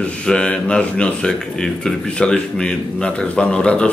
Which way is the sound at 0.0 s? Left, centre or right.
Left.